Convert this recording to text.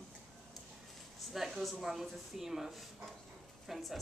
So that goes along with the theme of princess.